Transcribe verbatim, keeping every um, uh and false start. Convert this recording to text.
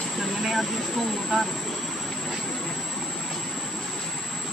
ចឹងនេះអត់យកស្គូត។